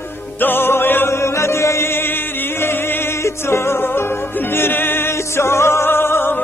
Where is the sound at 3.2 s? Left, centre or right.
Left.